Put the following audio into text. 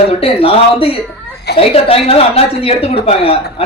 சொல்லிட்டு நான் வந்து லைட்டா தயங்கினாலும் அண்ணாச்சி வந்து எடுத்து கொடுப்பாங்க.